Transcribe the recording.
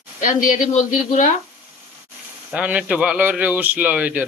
এখন দিয়ে দিই হলদির গুঁড়া। এখন একটু ভালো করে উসলাও এটা।